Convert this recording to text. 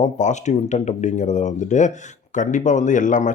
positive intend அப்படிங்கிறத வந்துட்டு கண்டிப்பாக வந்து எல்லா